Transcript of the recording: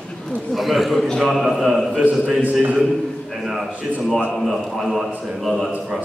So I'm going to talk to you tonight about the first 15 season and shed some light on the highlights and lowlights for us.